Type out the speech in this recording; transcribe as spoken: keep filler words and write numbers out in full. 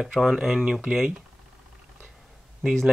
Electron and nuclei. These